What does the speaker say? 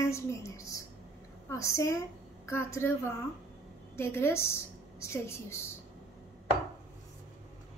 Minutes à 180 degrés Celsius.